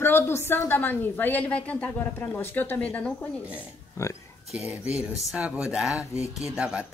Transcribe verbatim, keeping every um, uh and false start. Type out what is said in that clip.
Produção da Maniva. E ele vai cantar agora para nós, que eu também ainda não conheço. É. Quer ver o sabor da ave que dava.